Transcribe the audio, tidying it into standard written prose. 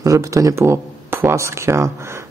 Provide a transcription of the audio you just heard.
Żeby to nie było płaskie.